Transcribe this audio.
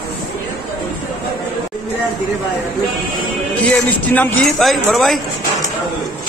কি এই মিষ্টির নাম কি ভাই, বড় ভাই?